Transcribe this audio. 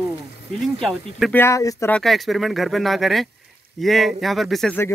Feeling क्या होती है? कृपया इस तरह का एक्सपेरिमेंट घर पे ना करें, ये यहाँ पर विशेषज्ञ।